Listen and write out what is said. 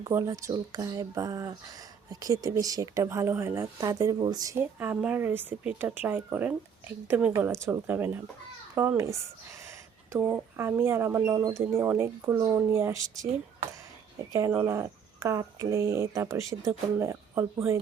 গলা চুলকায় বা খেতে বেশি একটা ভালো হয় না, তাদের বলছি আমার রেসিপিটা ট্রাই করেন, একদমই গলা চুলকাবে না, প্রমিস। তো আমি আর আমার ননদিনী অনেকগুলো নিয়ে আসছি, কেননা কাটলে তারপরে সিদ্ধ করলে অল্প হয়ে।